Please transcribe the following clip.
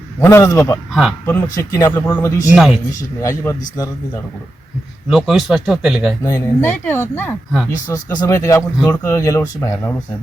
होणारच बाबा. पण मग शक्य नाही आपल्या प्लॉटमध्ये विशेष नाहीच. विशेष नाही, अजिबात दिसणारच नाही झाड कुठं. लोक विश्वास ठेवतील काय? नाही नाही नाही. नाही ठेवत ना. विश्वास कसं माहिती का, आपण दोडकं गेल्या वर्षी बाहेर लावलो साहेब.